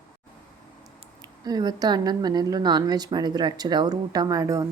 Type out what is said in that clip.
ಇವತ್ತು ಅಣ್ಣನ ಮನೆಯಲ್ಲೂ ನಾನ್ ವೆಜ್ ಮಾಡಿದರು. ಆ್ಯಕ್ಚುಲಿ ಅವರು ಊಟ ಮಾಡು.